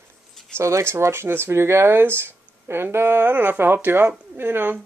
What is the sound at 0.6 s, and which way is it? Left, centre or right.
Speech, right.